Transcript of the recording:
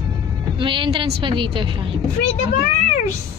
May entrance pa dito siya. Free the birds!